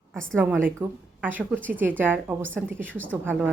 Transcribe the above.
আসসালামু আলাইকুম। আশা করছি যে যার অবস্থান থেকে সুস্থ ভালো।